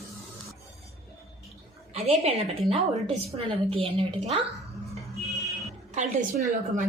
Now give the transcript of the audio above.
அதே பேனில் பார்த்திங்கன்னா 1 டீஸ்பூன் அளவுக்கு எண்ணெய் விட்டுக்கலாம். 1/4 டீஸ்பூன் அளவுக்கு.